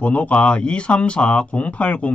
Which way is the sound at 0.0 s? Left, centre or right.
Left.